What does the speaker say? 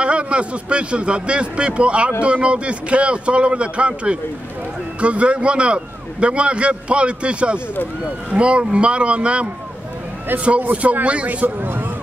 I have my suspicions that these people are doing all this chaos all over the country because they wanna get politicians more mad on them. So.